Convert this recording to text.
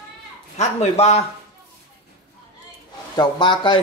H13 chậu 3 cây.